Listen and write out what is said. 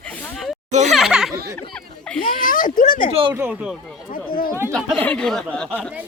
তুলে দে। উঠো উঠো উঠো উঠো। তাড়াতাড়ি করো না।